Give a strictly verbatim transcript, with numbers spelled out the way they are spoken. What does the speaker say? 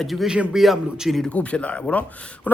Education ပေးရမလို့အခြေအနေတစ်ခုဖြစ်လာတယ်ပေါ့နော်။